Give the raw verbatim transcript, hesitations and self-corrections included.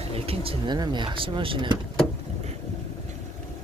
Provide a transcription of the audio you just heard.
Lekin chindan ham yaxshi mashina.